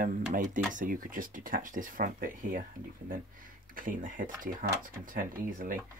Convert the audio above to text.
Made these so you could just detach this front bit here and you can then clean the heads to your heart's content easily.